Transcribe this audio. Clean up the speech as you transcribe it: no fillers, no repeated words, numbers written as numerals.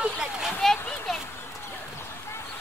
Daddy, daddy.